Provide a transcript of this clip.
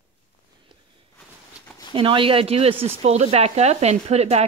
And all you got to do is just fold it back up and put it back.